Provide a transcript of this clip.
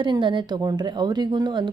ಅವರಿಂದನೇ ತೊಗೊಂಡ್ರೆ ಅವರಿಗೂ.